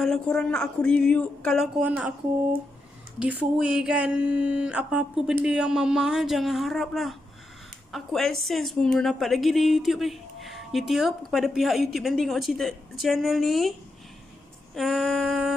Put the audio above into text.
Kalau korang nak aku review, kalau korang nak aku giveaway kan apa-apa benda yang mama, jangan harap lah. Aku AdSense pun belum dapat lagi di YouTube ni. YouTube, kepada pihak YouTube yang tengok cerita channel ni.